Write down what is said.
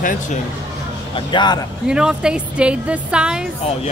Attention. I got him. You know, if they stayed this size, Oh, yeah.